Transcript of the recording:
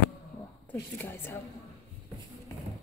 We'll take you guys out.